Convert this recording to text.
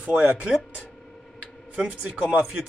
Vorher klippt. 50,4.